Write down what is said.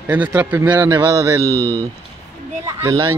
Es nuestra primera nevada del año.